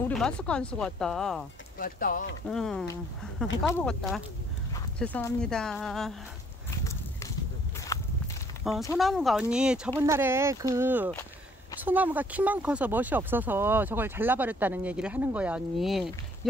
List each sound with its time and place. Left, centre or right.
0.1 s speech: centre
1.8 s speech: left
2.4 s speech: centre
6.8 s walk: centre
8.9 s speech: centre